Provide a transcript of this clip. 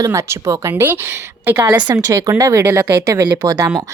మర్చిపోకండి. ఇక ఆలస్యం చేయకుండా వీడియోలోకి అయితే వెళ్ళిపోదాము.